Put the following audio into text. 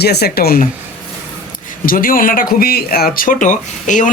একটা ওড়না, যদিও ওড়নাটা খুবই ছোট, এই।